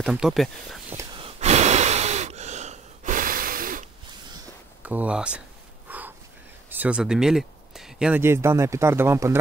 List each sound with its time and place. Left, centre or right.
0.0 s speech: centre
0.9 s gasp: right
4.8 s speech: centre
5.9 s a sound: centre
6.7 s speech: centre